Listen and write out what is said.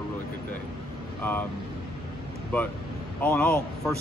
A really good day. But all in all, first